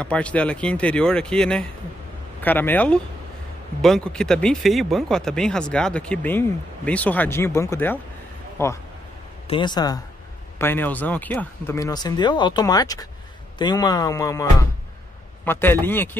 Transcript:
A parte dela aqui, interior aqui, né? Caramelo. Banco aqui tá bem feio, o banco, ó, tá bem rasgado aqui, bem, bem surradinho o banco dela. Ó, tem essa painelzão aqui, ó, também não acendeu, automática. Tem uma telinha aqui.